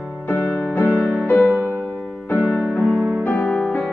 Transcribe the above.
(no speech)